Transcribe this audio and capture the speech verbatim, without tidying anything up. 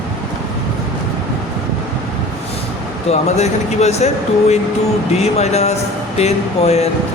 তো আমাদের এখানে কি বলছে two into D minus ten point.